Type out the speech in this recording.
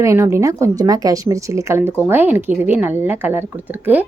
வேணும் அப்படின்னா கொஞ்சமாக காஷ்மீர் சில்லி கலந்துக்கோங்க. எனக்கு இதுவே நல்ல கலர் கொடுத்துருக்கு.